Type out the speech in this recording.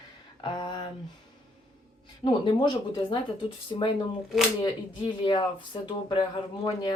Ну, не може бути, знаєте, тут в сімейному колі ідилія, все добре, гармонія.